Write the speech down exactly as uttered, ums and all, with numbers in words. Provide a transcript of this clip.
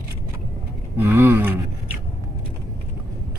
Mm.